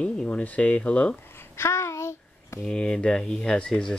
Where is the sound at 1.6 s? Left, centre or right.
Left.